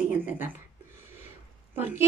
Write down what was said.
Siguiente etapa. ¿Por qué?